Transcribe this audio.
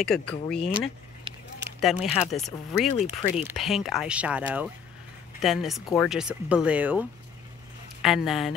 Like a green. Then we have this really pretty pink eyeshadow. Then this gorgeous blue. And then